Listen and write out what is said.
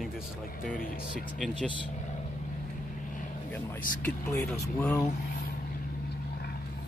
I think this is like 36 inches. I got my skid plate as well.